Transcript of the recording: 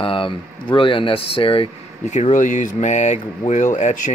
Really unnecessary. You could really use Magwheel etching.